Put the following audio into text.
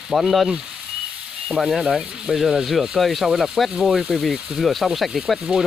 Bón nân các bạn nhé. Đấy, bây giờ là rửa cây xong rồi là quét vôi, bởi vì rửa xong sạch thì quét vôi.